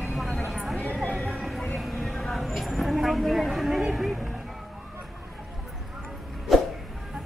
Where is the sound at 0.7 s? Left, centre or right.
Left.